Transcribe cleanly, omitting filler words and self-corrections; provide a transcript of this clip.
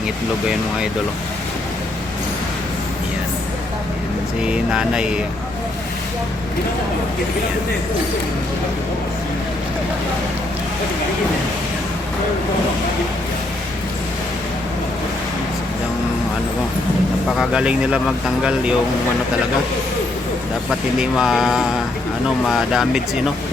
Itlog ayan mga idol, oh. Ayan. Ayan si nanay. Ayan. Sadyang ano ko, napakagaling nila magtanggal yung ano talaga. Dapat hindi ma-damage.